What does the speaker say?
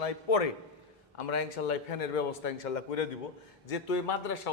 পরে আমরা ইনশাল্লাহ ফ্যানের ব্যবস্থা ইনশাল্লাহ করে দিব। যেহেতু এই মাদ্রাসা।